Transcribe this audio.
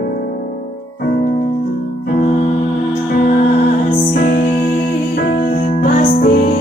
Kasih pasti.